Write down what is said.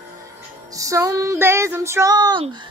Some days I'm strong.